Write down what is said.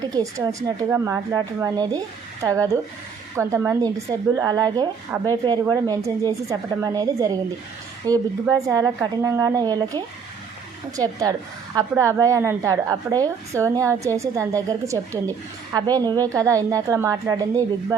ఇష్టం వచ్చినట్టుగా మాట్లాడటం అనేది తగదు. కొంతమంది ఇంటి సభ్యులు అలాగే అభయ్ పేరు కూడా మెన్షన్ చేసి చెప్పడం అనేది జరిగింది. ఈ బిగ్ బాస్ చాలా కఠినంగానే వీళ్ళకి చెప్తాడు. అప్పుడు అభయ్ అని అంటాడు. అప్పుడే సోనియా వచ్చేసి తన దగ్గరికి చెప్తుంది, అభయ్ నువ్వే కదా ఇందాకలా మాట్లాడింది, బిగ్ బాస్.